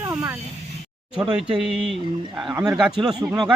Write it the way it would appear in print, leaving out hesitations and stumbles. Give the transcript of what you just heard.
রহমান। ছোট এই আমের গাছ ছিল, শুকনো গাছ।